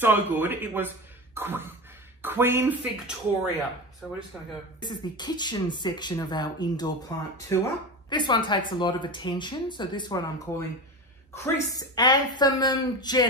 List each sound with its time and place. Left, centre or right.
0.0 s speech: centre
4.7 s speech: centre